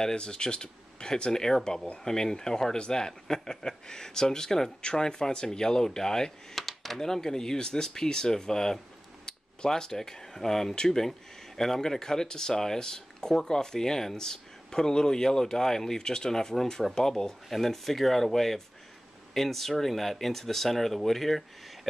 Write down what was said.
That is, it's an air bubble. I mean, how hard is that? So I'm just going to try and find some yellow dye, and then I'm going to use this piece of plastic tubing, and I'm going to cut it to size, cork off the ends, put a little yellow dye and leave just enough room for a bubble, and then figure out a way of inserting that into the center of the wood here.